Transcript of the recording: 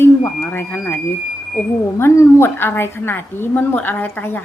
สิ้นหวังอะไรขนาดนี้ โอ้โห มันหมดอะไรขนาดนี้ มันหมดอะไรตายอยาก